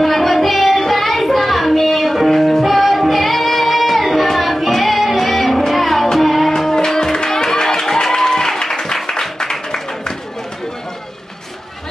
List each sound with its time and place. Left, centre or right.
0.0 s music: centre
7.0 s music: centre